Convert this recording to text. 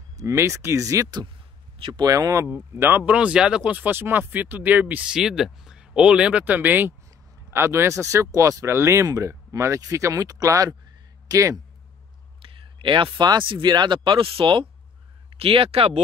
Meio esquisito, tipo dá uma bronzeada como se fosse uma fito de herbicida, ou lembra também a doença cercóspora, lembra, mas aqui fica muito claro que é a face virada para o sol que acabou.